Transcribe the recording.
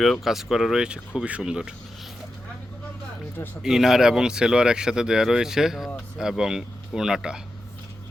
কাজ করা রয়েছে, খুবই সুন্দর। ইনার এবং সেলোয়ার একসাথে দেওয়া রয়েছে এবং ওড়নাটা।